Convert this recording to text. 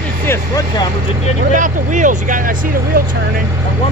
You see a sledgehammer, didn't you? What about the wheels? I see the wheel turning.